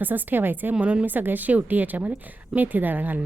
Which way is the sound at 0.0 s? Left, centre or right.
Right.